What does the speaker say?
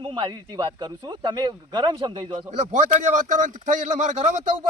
હું મારી રીતે વાત કરું છું, તમે ગરમ સમજાઈ દો છો. એટલે ભોય તળિયે વાત કરવાની થઈ એટલે મારે ગરમ જ થવું.